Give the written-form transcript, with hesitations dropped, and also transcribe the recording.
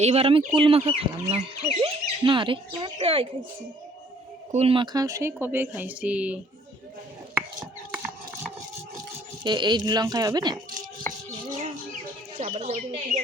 এইবার আমি কুল মাখা খেলাম না। না রে, প্রায় খাইছি। কুল মাখা সেই কবে খাইছি। এই লঙ্কায় হবে না? চাবার।